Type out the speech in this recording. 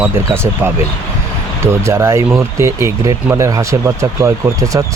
আমাদের কাছে পাবেন। তো যারা এই মুহূর্তে এ গ্রেড মানের হাঁসের বাচ্চা ক্রয় করতে চাচ্ছেন।